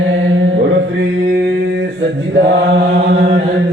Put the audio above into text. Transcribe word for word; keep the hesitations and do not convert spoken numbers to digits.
બોલો શ્રી સચ્ચિદાનંદ.